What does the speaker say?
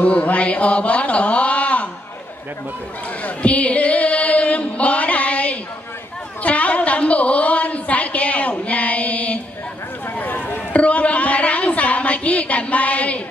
วยอบต ที่ลืมบ่ได้ ชาวตำบลสระแก้วใหญ่ รวมพลังสามัคคีกันไว้